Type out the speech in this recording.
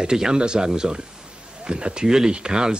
Hätte ich anders sagen sollen. Natürlich, Karl.